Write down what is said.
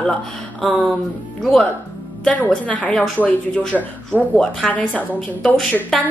了。但是我现在还是要说一句，就是如果他跟小宗平都是单。